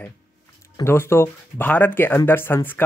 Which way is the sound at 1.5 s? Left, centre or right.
Left.